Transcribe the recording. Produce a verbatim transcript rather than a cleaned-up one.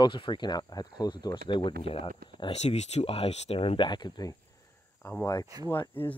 Dogs are freaking out. I had to close the door so they wouldn't get out. And I see these two eyes staring back at me. I'm like, what is